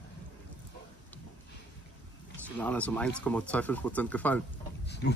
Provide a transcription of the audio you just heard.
Solana ist um 1,25% gefallen.